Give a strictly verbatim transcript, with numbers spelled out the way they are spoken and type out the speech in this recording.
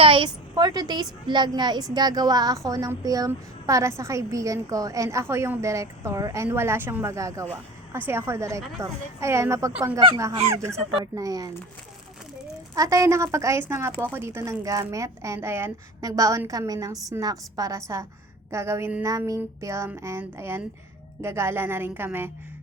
Guys, for today's vlog nga is gagawa ako ng film para sa kaibigan ko and ako yung director and wala siyang magagawa kasi ako director. Ayan, mapagpanggap nga kami dyan sa part na yan. At ayan, nakapag-ayos na nga po ako dito ng gamit and ayan, nagbaon kami ng snacks para sa gagawin naming film and ayan, gagala na rin kami.